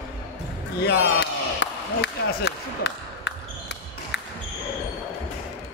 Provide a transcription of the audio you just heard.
Ja, Weltklasse, super.